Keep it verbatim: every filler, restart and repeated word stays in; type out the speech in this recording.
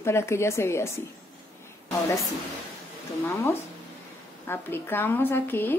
Para que ella se vea así. Ahora sí, tomamos, aplicamos aquí.